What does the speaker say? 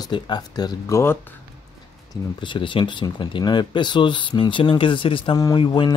De After God. Tiene un precio de 159 pesos. Mencionan que esa serie está muy buena.